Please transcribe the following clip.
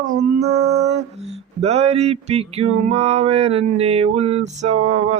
ഒന്ന് ധരിപ്പിക്കും അവനെന്നെ ഉത്സവ.